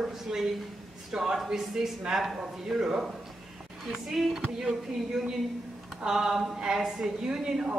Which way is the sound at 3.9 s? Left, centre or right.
Centre.